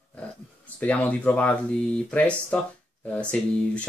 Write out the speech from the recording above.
Speriamo di provarli presto, se li riusciamo.